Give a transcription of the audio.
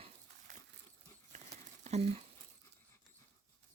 อัน